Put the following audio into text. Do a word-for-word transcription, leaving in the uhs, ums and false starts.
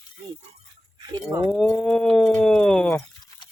นี่เห็น โอ้ บ่